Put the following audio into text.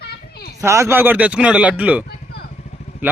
Sauce బాబు కూడా తెచ్చుకున్నాడు లడ్లు.